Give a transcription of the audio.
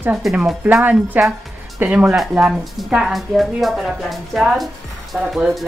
Tenemos plancha, tenemos la mesita aquí arriba para planchar, para poder